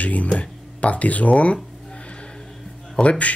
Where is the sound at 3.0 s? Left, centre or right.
Left.